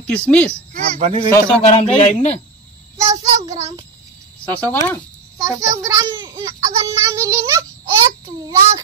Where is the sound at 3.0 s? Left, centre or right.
Centre.